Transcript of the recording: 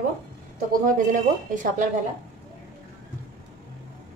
তো প্রথমে ভেজে নেব এই শাপলার ভেলা।